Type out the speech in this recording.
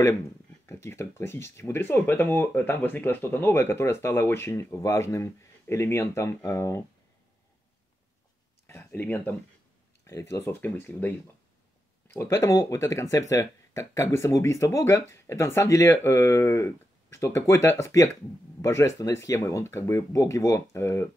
Каких-то классических мудрецов, поэтому там возникло что-то новое, которое стало очень важным элементом философской мысли иудаизма. Вот поэтому вот эта концепция как бы самоубийства Бога, это на самом деле, что какой-то аспект божественной схемы, он как бы Бог его